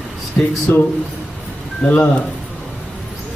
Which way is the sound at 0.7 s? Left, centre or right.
Left.